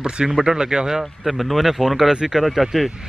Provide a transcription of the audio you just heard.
برسین وڈھن لگیا ہویا تے مینوں ایہنے فون کریا سی، کہندا چاچے۔